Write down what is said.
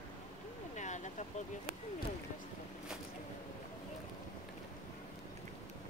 Ναι, αλλά τα πόδια δεν κουνιούνται.